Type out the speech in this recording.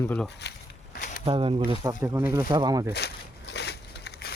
বাগানগুলো সব দেখুন, এগুলো সব আমাদের।